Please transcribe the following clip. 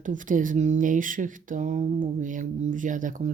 Tu w tych z mniejszych to mówię, jakbym wzięła taką